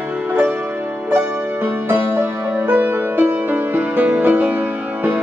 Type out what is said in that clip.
(no speech)